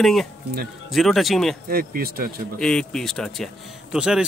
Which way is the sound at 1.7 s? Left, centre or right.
Right.